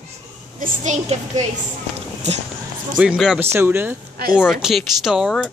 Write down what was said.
The stink of grease. We can grab a soda or a Kickstart.